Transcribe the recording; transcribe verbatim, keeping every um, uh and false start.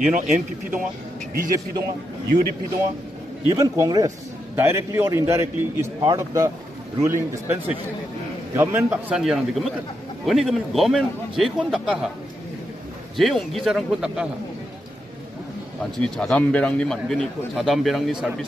You know, N P P donga, B J P donga, U D P donga, even Congress, directly or indirectly, is part of the ruling dispensation. Government baksan yarang digamat. Oni government government je kon dakaha, je onggi jarang kon dakaha. Anchini chadam berangni mangeni ko chadam berangni service.